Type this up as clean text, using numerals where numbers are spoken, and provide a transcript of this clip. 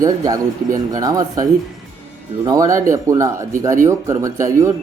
જાગૃતિબેન ગણાવા સહિત લુણાવાડા ડેપોના અધિકારીઓ, કર્મચારીઓ.